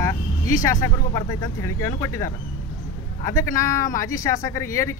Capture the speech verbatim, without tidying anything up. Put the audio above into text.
ಈ ಶಾಸಕರಿಗೂ ಬರ್ತೈತೆ ಅಂತ ಹೇಳಿಕೆಯನ್ನು ಕೊಟ್ಟಿದ್ದಾರೆ. ಅದಕ್ಕೆ ನಾ ಮಾಜಿ ಶಾಸಕರಿಗೆ ಏನು.